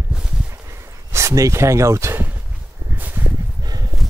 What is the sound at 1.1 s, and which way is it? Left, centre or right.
Speech, right.